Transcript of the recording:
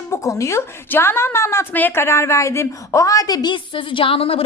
Bu konuyu Canan'la anlatmaya karar verdim. O halde biz sözü Canan'a